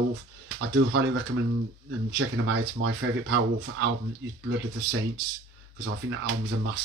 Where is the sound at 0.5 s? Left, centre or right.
Right.